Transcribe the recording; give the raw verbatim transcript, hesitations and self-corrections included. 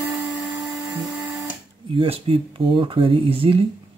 U S B port very easily.